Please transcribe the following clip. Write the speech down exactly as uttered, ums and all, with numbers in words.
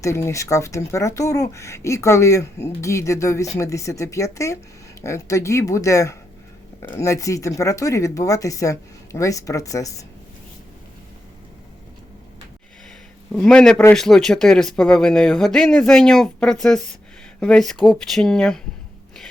Холодильний шкаф температуру, і коли дійде до вісімдесяти п'яти, тоді буде на цій температурі відбуватися весь процес. В мене пройшло чотири з половиною години, зайняв процес весь копчення.